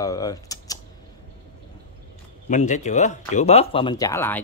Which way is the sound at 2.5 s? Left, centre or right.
Left.